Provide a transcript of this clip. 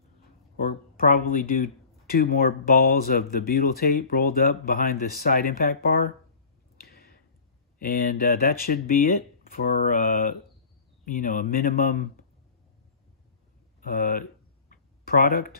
Or probably do two more balls of the butyl tape rolled up behind the side impact bar. And that should be it for, you know, a minimum product.